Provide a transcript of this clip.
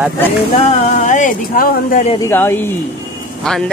अरे दिखाओ अंदर, दिखाओ। अंदर।